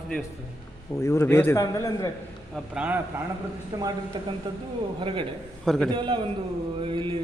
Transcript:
ದೇವಸ್ಥಾನ. ಓ, ಇವರು ಬೇರೆ. ದೇವಸ್ಥಾನದಲ್ಲಿ ಅಂದ್ರೆ ಪ್ರಾಣ ಪ್ರತಿಷ್ಠೆ ಮಾಡಿರ್ತಕ್ಕಂಥದ್ದು ಹೊರಗಡೆ. ಹೊರಗಡೆ. ಇದೆಲ್ಲ ಒಂದು ಇಲ್ಲಿ.